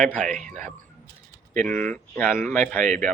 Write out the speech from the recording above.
ไผ่นะครับ เป็นงานไม้ไผ่แบบ